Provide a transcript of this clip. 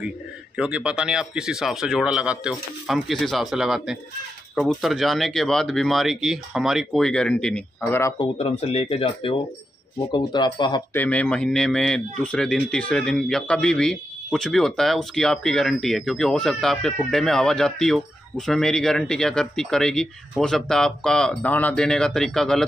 क्योंकि पता नहीं आप किस हिसाब से जोड़ा लगाते हो, हम किस हिसाब से लगाते हैं। कबूतर जाने के बाद बीमारी की हमारी कोई गारंटी नहीं। अगर आप कबूतर हमसे लेके जाते हो, वो कबूतर आपका हफ्ते में, महीने में, दूसरे दिन, तीसरे दिन या कभी भी कुछ भी होता है, उसकी आपकी गारंटी है। क्योंकि हो सकता है आपके खुड्डे में हवा जाती हो, उसमें मेरी गारंटी क्या करेगी। हो सकता है आपका दाना देने का तरीका गलत।